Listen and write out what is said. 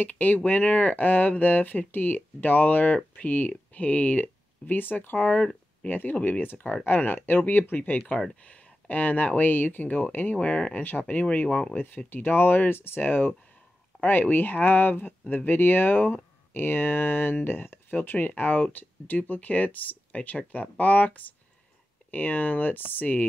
A winner of the $50 prepaid Visa card. Yeah, I think it'll be a Visa card. I don't know. It'll be a prepaid card. And that way you can go anywhere and shop anywhere you want with $50. So, all right, we have the video and filtering out duplicates. I checked that box. And let's see.